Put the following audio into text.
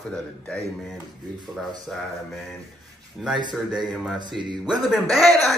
Of the day, man. It's beautiful outside, man. Nicer day in my city. Weather been bad out.